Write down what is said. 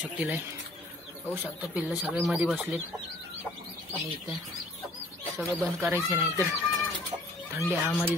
शक्तीला बघू शकता, पिल्लं सगळे मध्ये बसलेत आणि इथं सगळं बंद करायचं, नाही तर थंडी हवामध्ये.